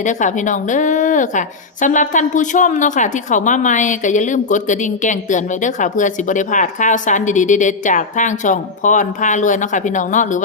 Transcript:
เด้อค่ะพี่น้องเด้อค่ะสำหรับท่านผู้ชมเนาะค่ะ ที่เข้ามาใหม่ก็อย่าลืมกดกระดิ่งแจ้งเตือนไว้เด้อค่ะ เพื่อสิบ่ได้พลาดข่าวสารดีๆเด็ดๆจากทางช่องพรพารวยเนาะค่ะพี่น้องเนาะหรือ